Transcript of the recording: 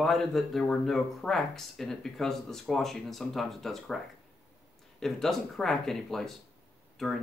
Provided that there were no cracks in it because of the squashing, and sometimes it does crack. If it doesn't crack any place during